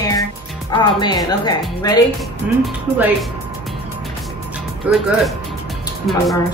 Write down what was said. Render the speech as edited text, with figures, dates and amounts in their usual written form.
Oh man, okay, ready? Too late. Really good. Oh my gosh.